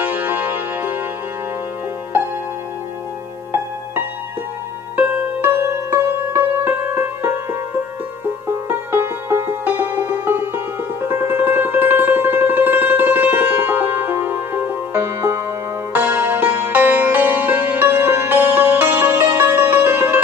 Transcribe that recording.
(no speech)